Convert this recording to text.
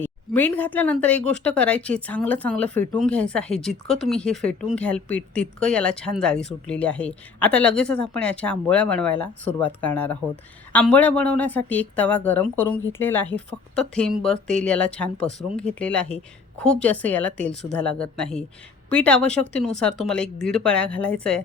मीठ घातल्यानंतर एक गोष्ट करायची, चांगलं चांगलं फेटून घ्यायचं आहे. जितकं तुम्ही हे फेटून घ्याल पीठ तितकं याला छान जाळी सुटलेली आहे. आता लगेचच आपण याच्या आंबोळ्या बनवायला सुरुवात करणार आहोत. आंबोळ्या बनवण्यासाठी एक तवा गरम करून घेतलेला आहे. फक्त थेंबभर तेल याला छान पसरून घेतलेलं आहे. खूप जास्त याला तेलसुद्धा लागत नाही. पीठ आवश्यकतेनुसार तुम्हाला 1-1.5 पळ्या घालायचं आहे.